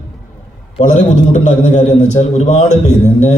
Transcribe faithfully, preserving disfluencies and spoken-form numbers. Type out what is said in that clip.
വളരെ ബുദ്ധിമുട്ടുണ്ടാക്കുന്ന കാര്യം എന്ന് വെച്ചാൽ, ഒരുപാട് പേര് എന്നെ.